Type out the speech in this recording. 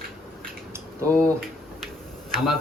તો આમાં.